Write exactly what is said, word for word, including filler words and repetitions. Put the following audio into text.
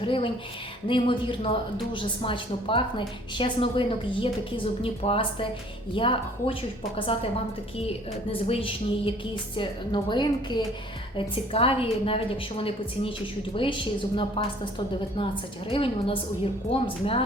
Гривень. Неймовірно, дуже смачно пахне. Ще з новинок є такі зубні пасти. Я хочу показати вам такі е, незвичні якісь новинки, е, цікаві, навіть якщо вони по ціні чуть-чуть вищі. Зубна паста сто дев'ятнадцять гривень, вона з огірком, з м'ятою.